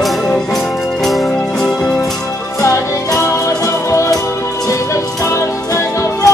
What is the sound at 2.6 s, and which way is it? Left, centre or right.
Music, left.